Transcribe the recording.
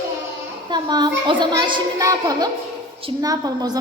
Tamam. O zaman şimdi ne yapalım? Şimdi ne yapalım o zaman?